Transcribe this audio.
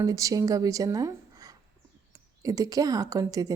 ಶೇಂಗಾ ಬೀಜನ ಇದಕ್ಕೆ ಹಾಕ್ಕೊತಿದ್ದೀನಿ.